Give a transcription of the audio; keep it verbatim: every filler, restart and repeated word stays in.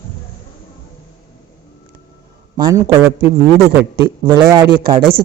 மண் குழப்பி வீடு கட்டி விளையாடிய கடைசி.